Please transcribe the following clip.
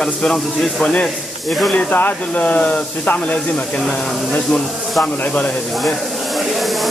Espérance Tunis.net. يقول لي تعادل في طعم الهزيمة، كان نجموا نستعملوا العبارة هذه ولا؟